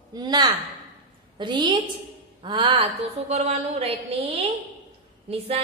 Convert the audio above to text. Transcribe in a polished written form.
ના. રીચ? હા. તો શું કરવાનું? રાઈટની નિશાની.